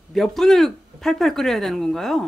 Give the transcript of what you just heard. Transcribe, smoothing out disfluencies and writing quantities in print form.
몇 분을 팔팔 끓여야 되는 건가요?